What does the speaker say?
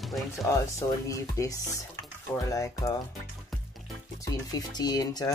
I'm going to also leave this for like between 15 to